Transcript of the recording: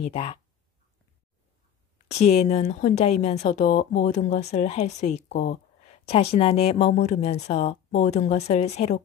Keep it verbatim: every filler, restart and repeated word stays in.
이다. 지혜는 혼자이면서도 모든 것을 할 수 있고 자신 안에 머무르면서 모든 것을 새롭게.